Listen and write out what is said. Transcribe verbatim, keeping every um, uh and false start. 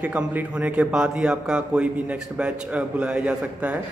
के कंप्लीट होने के बाद ही आपका कोई भी नेक्स्ट बैच बुलाया जा सकता है।